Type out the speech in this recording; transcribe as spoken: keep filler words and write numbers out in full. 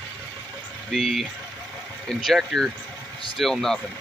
The injector, still nothing.